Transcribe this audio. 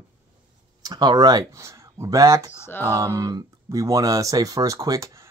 All right, we're back. We want to say first quick